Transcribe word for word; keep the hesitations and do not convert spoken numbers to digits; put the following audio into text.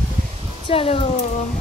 চলো।